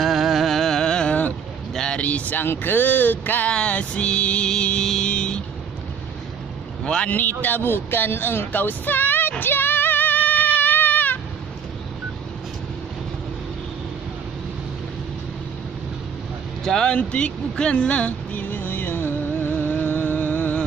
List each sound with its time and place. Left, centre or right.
0.0 s music: centre
2.0 s speech: left
2.4 s speech: left
3.4 s music: left
6.8 s vehicle: centre
7.1 s speech: left
9.4 s a sound: left
16.6 s speech: centre
16.9 s music: left
18.3 s music: left